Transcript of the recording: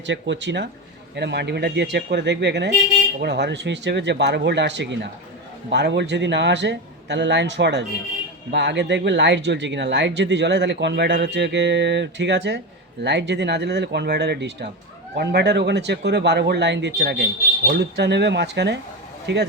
Check করছি না, এটা মাল্টিমিটার দিয়ে চেক করে দেখবে এখানে ওখানে হরেন সুইচ চেপে যে 12 ভোল্ট আসছে কি না। 12 ভোল্ট যদি না আসে তাহলে লাইন শর্ট আছে, বা আগে দেখবে লাইট জ্বলছে কিনা। লাইট যদি জ্বলে তাহলে কনভার্টার হচ্ছে ঠিক আছে, লাইট যদি না জ্বলে তাহলে কনভার্টারের ডিস্টার্ব। কনভার্টার ওখানে চেক করবে 12 ভোল্ট লাইন দিচ্ছে না কেন, হলুদটা নেবে মাঝখানে, ঠিক আছে।